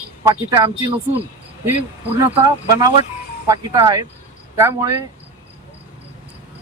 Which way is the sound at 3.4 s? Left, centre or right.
Centre.